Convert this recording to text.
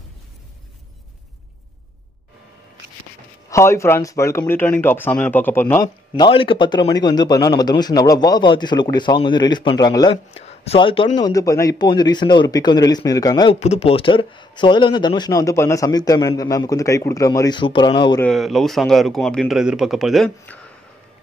Hi friends, welcome to trending top. சாமியை பார்க்க போனால் நாளைக்கு 10:30 மணிக்கு வந்து பார்த்தீங்கன்னா நம்ம தனுஷ் நம்மள வா வாத்தி சொல்லக்கூடிய சாங் வந்து ரிலீஸ் பண்ணுறாங்கல்ல. ஸோ அது தொடர்ந்து வந்து பார்த்தீங்கன்னா இப்போ வந்து ரீசெண்டாக ஒரு பிக் வந்து ரிலீஸ் பண்ணியிருக்காங்க, புது போஸ்டர். ஸோ அதில் வந்து தனுஷ்னா வந்து பார்த்தீங்கன்னா சம்யுக்தா மேமுக்கு வந்து கை கொடுக்குற மாதிரி சூப்பரான ஒரு லவ் சாங்காக இருக்கும் அப்படின்ற எதிர்பார்க்கப்படுது.